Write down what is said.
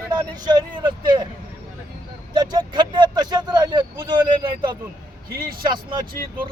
आणि शहरी रस्ते त्याचे खड्डे तसेच राहिले, बुजवले नाहीत अजून. ही शासनाची.